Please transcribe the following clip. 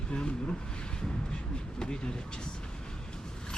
Koyamıyorum. Şimdi böyle idare edeceğiz.